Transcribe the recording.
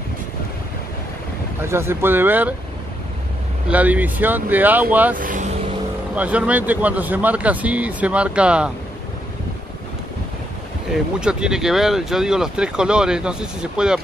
Allá se puede ver la división de aguas. Mayormente cuando se marca así, se marca, mucho tiene que ver, yo digo los tres colores, no sé si se puede.